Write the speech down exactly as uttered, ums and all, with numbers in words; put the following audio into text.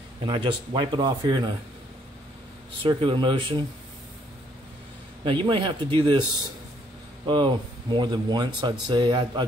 And I just wipe it off here in a circular motion. Now you might have to do this, oh, more than once, I'd say. I, I